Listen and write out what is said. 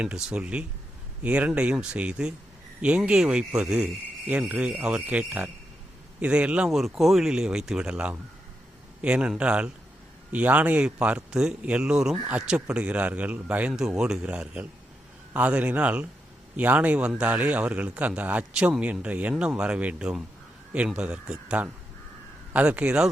என்று சொல்லி இரண்டையும் செய்து எங்கே வைப்பது என்று அவர் கேட்டார். இதையெல்லாம் ஒரு கோயிலிலே வைத்து விடலாம். ஏனென்றால் யானையை பார்த்து எல்லோரும் அச்சப்படுகிறார்கள், பயந்து ஓடுகிறார்கள். ஆதலினால் யானை வந்தாலே அவர்களுக்கு அந்த அச்சம் என்ற எண்ணம் வர வேண்டும் என்பதற்குத்தான். அதற்கு ஏதாவது.